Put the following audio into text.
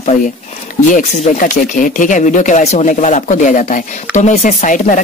पर ये axis bank का चेक है, ठीक है। वीडियो केवाईसी होने के बाद आपको दिया जाता है। तो मैं इसे साइड में रख।